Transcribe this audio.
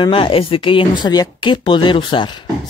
Problema es de que ella no sabía qué poder usar.